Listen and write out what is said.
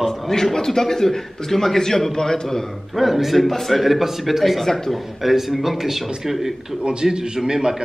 Mais je vois tout à fait, parce que ma question elle peut paraître. Ouais, mais elle est pas si bête que ça. Exactement. C'est une bonne question. Parce que on dit, je mets ma